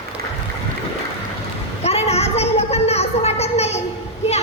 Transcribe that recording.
कारण आजही लोकांना असं वाटत नाही की.